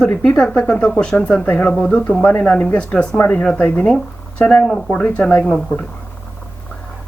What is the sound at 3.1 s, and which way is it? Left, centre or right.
Speech, left.